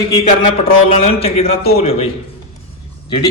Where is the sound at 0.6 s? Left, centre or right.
Centre.